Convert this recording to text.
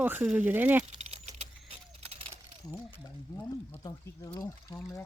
คืออยู่ได้เนี่ย โอ้ ใบงม บ่ต้องจิกแล้วลุง งมแล้ว